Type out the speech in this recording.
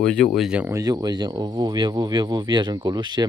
Ua yuj ua yees ua yuj ua yees ua vuj viag vuj viag vuj viag zoo nkaus lub siab.